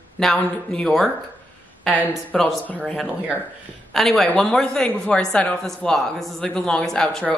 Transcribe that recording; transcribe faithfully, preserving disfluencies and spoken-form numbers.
now in New York, and but I'll just put her handle here. Anyway, one more thing before I sign off this vlog. This is like the longest outro.